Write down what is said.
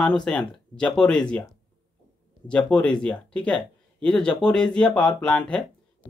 परमाणु संयंत्र जपोरेजिया, ठीक है। ये जो Zaporizhzhia power plant है।